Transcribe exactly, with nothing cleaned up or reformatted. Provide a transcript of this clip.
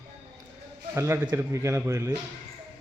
வரலாற்று சிறப்புமிக்கான கோயில்.